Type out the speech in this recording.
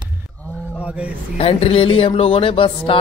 आ गए, एंट्री ले ली हम लोगों ने, बस।